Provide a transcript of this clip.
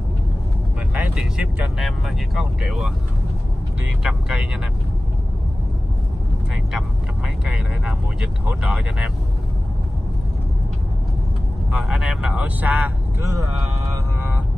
Mình lấy tiền ship cho anh em như có 1 triệu à. Đi 100 cây nha anh em. Đây trăm mấy cây lại đang mùa dịch hỗ trợ cho anh em. Rồi anh em nào ở xa cứ.